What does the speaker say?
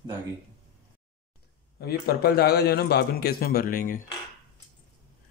धागे की। अब ये पर्पल धागा जो है ना बाबिन केस में भर लेंगे।